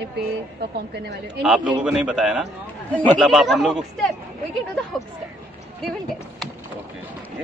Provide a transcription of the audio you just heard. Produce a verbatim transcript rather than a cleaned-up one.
पे परफॉर्म करने वाले हो? आप लोगों को नहीं बताया ना, मतलब आप हम लोगों Step, we can do the hook step, they will guess. Okay.